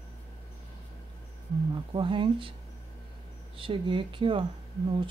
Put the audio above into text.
Uma corrente. Cheguei aqui, ó, no